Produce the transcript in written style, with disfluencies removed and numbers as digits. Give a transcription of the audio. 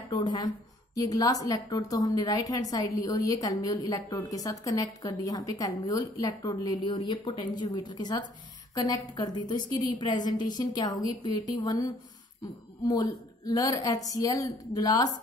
Electrode है, ये glass electrode तो हमने right hand side ली और ये कैलमियोल इलेक्ट्रोड के साथ कनेक्ट कर दी। यहाँ पे कैलमियोल इलेक्ट्रोड ले ली और ये पोटेंशियोमीटर के साथ कनेक्ट कर दी। तो इसकी रिप्रेजेंटेशन क्या होगी, PT 1 molar HCl glass।